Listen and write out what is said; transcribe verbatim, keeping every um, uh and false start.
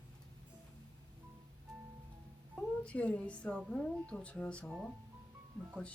뒤에 레이스업은 또 조여서 묶어주시고.